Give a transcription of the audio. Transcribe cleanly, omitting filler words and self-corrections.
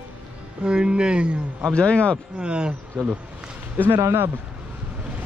नहीं। आप जाएंगे आप? हाँ। चलो, इसमें डालना आप।